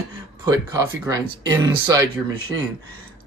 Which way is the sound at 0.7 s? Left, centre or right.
Centre.